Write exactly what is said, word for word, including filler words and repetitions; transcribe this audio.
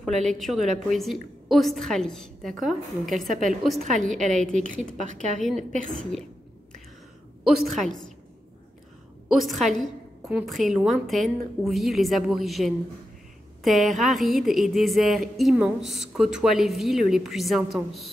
Pour la lecture de la poésie Australie, d'accord? Donc elle s'appelle Australie, elle a été écrite par Karine Persillet. Australie. Australie, contrée lointaine où vivent les aborigènes. Terre aride et désert immense côtoient les villes les plus intenses.